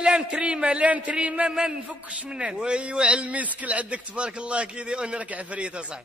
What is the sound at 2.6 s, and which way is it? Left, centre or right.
Speech, right.